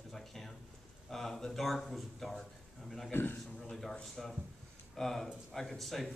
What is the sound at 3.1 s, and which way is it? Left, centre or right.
Speech, left.